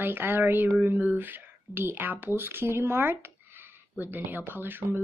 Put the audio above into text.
Like, I already removed the apple's cutie mark with the nail polish remover.